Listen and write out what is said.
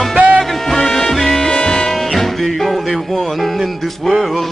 I'm begging pretty please. You the only one in this world.